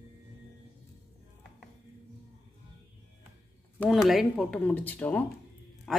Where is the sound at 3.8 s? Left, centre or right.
Centre.